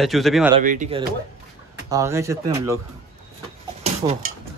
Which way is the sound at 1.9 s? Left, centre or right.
Centre.